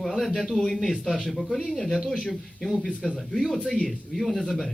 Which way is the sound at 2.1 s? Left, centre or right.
Left.